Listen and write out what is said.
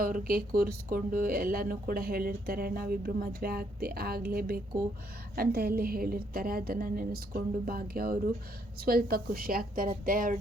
ಅವ್ರಿಗೆ ಕೂರಿಸ್ಕೊಂಡು ಎಲ್ಲನೂ ಕೂಡ ಹೇಳಿರ್ತಾರೆ, ನಾವಿಬ್ಬರು ಮದುವೆ ಆಗಲೇಬೇಕು ಅಂತ ಎಲ್ಲ ಹೇಳಿರ್ತಾರೆ. ಅದನ್ನು ನೆನೆಸ್ಕೊಂಡು ಭಾಗ್ಯ ಅವರು ಸ್ವಲ್ಪ ಖುಷಿ ಆಗ್ತಾರಂತೆ. ಅವ್ರ.